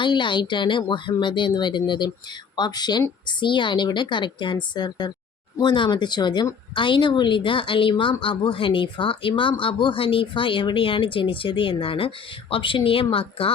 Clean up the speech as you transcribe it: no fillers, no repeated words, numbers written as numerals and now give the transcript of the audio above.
ായിട്ടാണ് മുഹമ്മദ് എന്ന് വരുന്നത്. Option C ആണ് ഇവിടെ കറക്റ്റ് ആൻസർ. മൂന്നാമത്തെ ചോദ്യം, ഐന വുലിദ അൽ ഇമാം അബു ഹനീഫ? ഇമാം അബു ഹനീഫ എവിടെയാണ് ജനിച്ചത് എന്നാണ്. Option A Mecca.